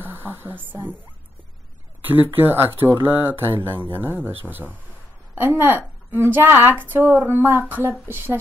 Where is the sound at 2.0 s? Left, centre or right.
Right.